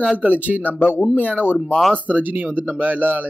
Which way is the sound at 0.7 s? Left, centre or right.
Left.